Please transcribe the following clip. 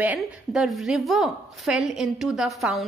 When the river fell into the